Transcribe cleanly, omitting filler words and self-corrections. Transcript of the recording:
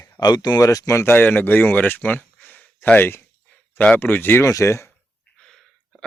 આવતું વર્ષ પણ થાય અને ગયું વર્ષ પણ થાય. તો આપણું જીરું છે.